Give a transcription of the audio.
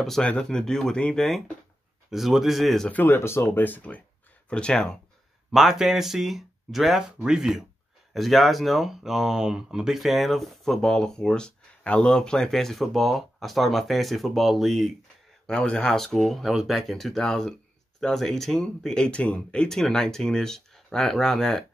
Episode has nothing to do with anything. This is what this is, a filler episode, basically, for the channel. MyFantasy draft review. As you guys know, I'm a big fan of football, of course. I love playing fantasy football. I started my fantasy football league when I was in high school. That was back in 2018, I think 18 or 19-ish, right around that.